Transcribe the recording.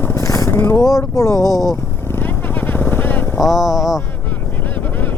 ನೋಡ್ಕೊಳ್ಳೋ.